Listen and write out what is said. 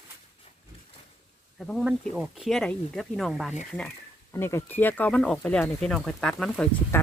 แต่บางมันสิออกเคี้ยใดอีกแล้วพี่น้องบานเนี่ยอันนี้ก็เคี้ยก็มันออกไปแล้วนี่พี่น้องค่อยตัดมันค่อยสิตัด